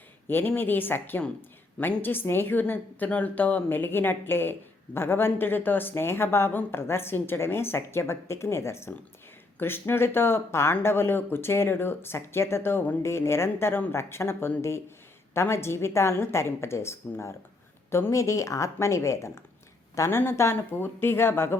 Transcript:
8. సఖ్యం. మంచి స్నేహితులతో మెలిగినట్లే భగవంతుడితో స్నేహభావం ప్రదర్శించడమే సఖ్యభక్తికి నిదర్శనం. కృష్ణుడితో పాండవులు, కుచేలుడు సఖ్యతతో ఉండి నిరంతరం రక్షణ పొంది తమ జీవితాలను తరింపజేసుకున్నారు. 9. ఆత్మనివేదన. తనను తాను పూర్తిగా.